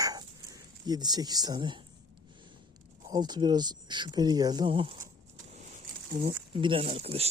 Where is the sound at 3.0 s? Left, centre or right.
Centre.